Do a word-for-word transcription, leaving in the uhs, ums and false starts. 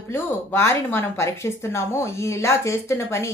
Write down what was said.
వారిని మనం పరీక్షిస్తున్నాము. ఇలా చేస్తున్న పని.